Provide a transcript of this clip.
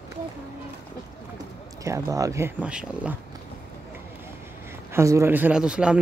क्या बाग है माशाअल्लाह। हज़ूर अलैहिस्सलाम।